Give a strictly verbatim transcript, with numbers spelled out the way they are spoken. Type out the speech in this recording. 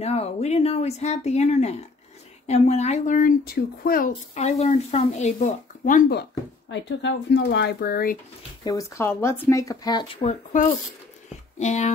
No, we didn't always have the internet. And when I learned to quilt, I learned from a book, one book I took out from the library. It was called Let's Make a Patchwork Quilt. And